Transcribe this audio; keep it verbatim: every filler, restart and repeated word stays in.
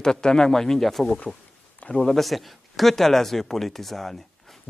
Tettem meg, majd mindjárt fogok róla beszélni. Kötelező politizálni.